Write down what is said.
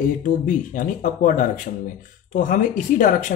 A to B, यानी upward direction में। तो हमें इसी डायरेक्शन।